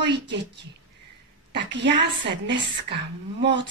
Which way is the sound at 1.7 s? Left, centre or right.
Right.